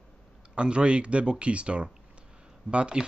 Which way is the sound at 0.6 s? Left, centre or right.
Right.